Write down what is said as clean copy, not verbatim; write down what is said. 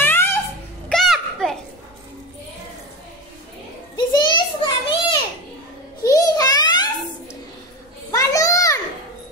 Has cup. This is Ravi. He has balloon.